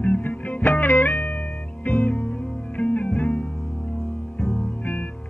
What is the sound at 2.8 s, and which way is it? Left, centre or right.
Music, left.